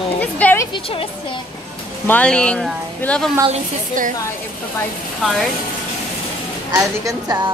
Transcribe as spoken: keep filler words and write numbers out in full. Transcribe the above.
This is very futuristic. Maling. Right. We love a maling sister. My improvised card. As you can tell.